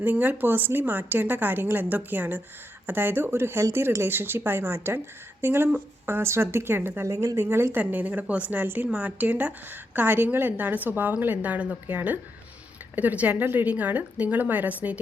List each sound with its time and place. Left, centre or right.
0.0 s a woman's voice: right
7.8 s a woman's voice: right
8.6 s a woman's voice: right
8.9 s a woman's voice: right